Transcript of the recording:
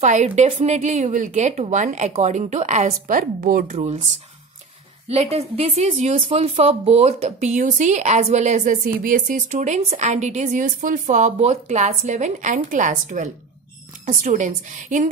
5, definitely you will get 1 according to as per board rules. This is useful for both PUC as well as the CBSE students, and it is useful for both class 11 and class 12 students. In